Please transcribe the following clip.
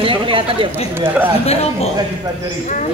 Kelihatan ya, Pak. Kelihatan. Bisa dipelajari.